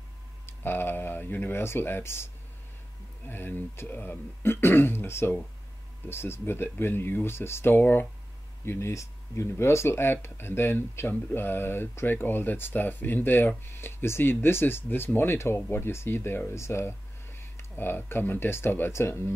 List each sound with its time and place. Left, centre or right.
0.5 s speech: left
8.6 s speech: left